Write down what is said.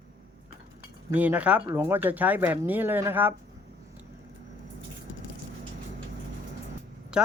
นี่นะครับ หลวงก็จะใช้แบบนี้เลยนะครับ